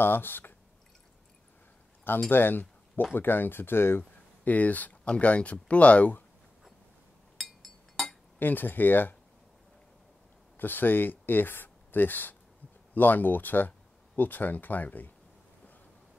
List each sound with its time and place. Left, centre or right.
0.0 s speech: left
2.2 s speech: left
4.5 s speech: left
7.3 s clink: centre
8.4 s speech: left
10.6 s speech: left